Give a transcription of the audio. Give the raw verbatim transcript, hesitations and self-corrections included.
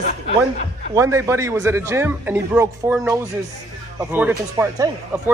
One one day, Buddy was at a gym and he broke four noses of four different Spartan tank. Of four.